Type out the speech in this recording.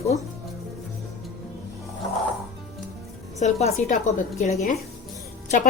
ಸ್ವಲ್ಪ ಹಸಿಟ್ಟು ಹಾಕೋಬೇಕು ಕೆಳಗೆ. ಚಪಾತಿ.